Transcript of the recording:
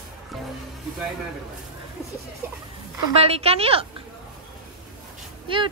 Kebalikan yuk. Yuk.